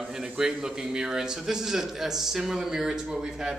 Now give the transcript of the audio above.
And a great looking mirror. And so this is a similar mirror to what we've had.